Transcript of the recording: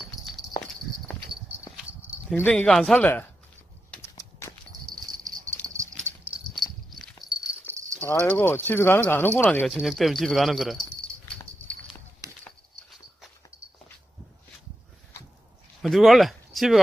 댕댕 이거 안 살래? 아이고, 집에 가는 거 아는구나. 니가 저녁 되면 집에 가는 거를. 어디로 갈래? 집에.